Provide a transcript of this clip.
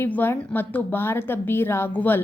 ವರ್ಣ್ ಮತ್ತು ಭಾರತ ಬಿ ರಾಘವನ್.